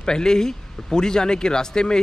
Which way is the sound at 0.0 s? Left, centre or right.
Centre.